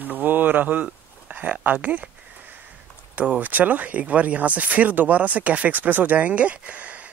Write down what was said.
वो राहुल है आगे। तो चलो एक बार यहाँ से फिर दोबारा से कैफ़े एक्सप्रेस हो जाएंगे।